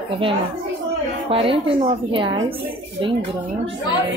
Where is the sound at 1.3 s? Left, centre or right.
Right.